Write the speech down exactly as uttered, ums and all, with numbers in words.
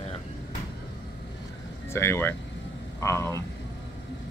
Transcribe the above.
Yeah. So anyway, um.